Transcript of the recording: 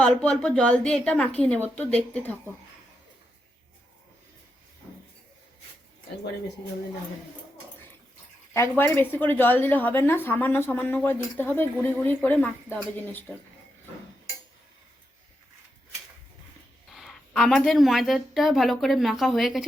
অল্প অল্প জল দিয়ে এটা মাখিয়ে নেব, তো দেখতে থাকো। একবারে বেশি জল দিলে হবে না, একবারে বেশি করে জল দিলে হবে না, সামান্য সামান্য করে দিতে হবে, গুঁড়ি গুঁড়ি করে মাখতে হবে জিনিসটা। আমাদের ময়দাটা ভালো করে মাখা হয়ে গেছে।